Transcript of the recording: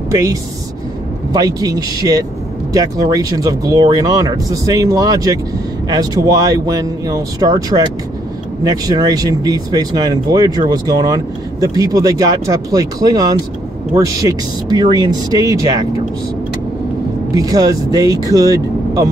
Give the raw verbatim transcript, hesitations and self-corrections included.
Base Viking shit declarations of glory and honor. It's the same logic as to why when, you know, Star Trek Next Generation, Deep Space Nine, and Voyager was going on, the people that got to play Klingons were Shakespearean stage actors, because they could